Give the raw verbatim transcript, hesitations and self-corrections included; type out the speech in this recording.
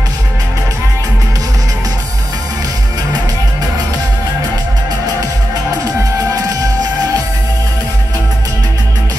(no speech)